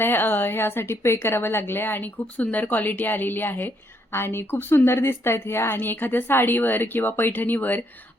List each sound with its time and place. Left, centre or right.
0.0 s a woman's voice: left